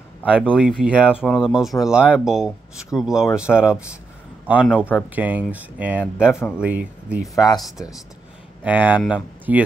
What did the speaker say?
I believe he has one of the most reliable screw blower setups on No Prep Kings, and definitely the fastest. And he is